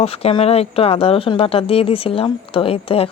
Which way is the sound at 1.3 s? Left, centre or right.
Left.